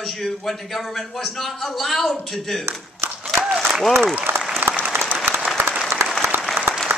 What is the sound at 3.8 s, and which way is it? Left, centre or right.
Speech, centre.